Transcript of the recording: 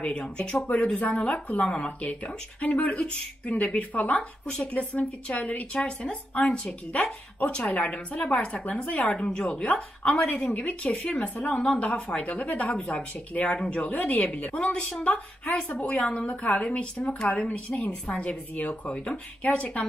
Veriyormuş. Çok böyle düzenli olarak kullanmamak gerekiyormuş. Hani böyle 3 günde bir falan bu şekilde Slim Fit çayları içerseniz aynı şekilde o çaylarda mesela bağırsaklarınıza yardımcı oluyor. Ama dediğim gibi kefir mesela ondan daha faydalı ve daha güzel bir şekilde yardımcı oluyor diyebilirim. Bunun dışında her sabah uyandığımda kahvemi içtim ve kahvemin içine Hindistan cevizi yağı koydum. Gerçekten.